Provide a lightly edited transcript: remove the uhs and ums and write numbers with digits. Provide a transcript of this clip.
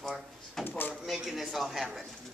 For making this all happen.